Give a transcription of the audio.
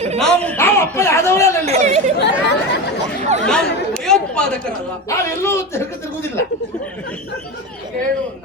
ನಾವು ನಾವು ಅಪ್ಪ ಯಾದವರೇ ಅಲ್ಲ ಇಲ್ಲಿ. ನಾವು ಭಯೋತ್ಪಾದಕರಲ್ಲ. ನಾವೆಲ್ಲೂ ತಿರುಗುದಿಲ್ಲ. ಹೇಳು.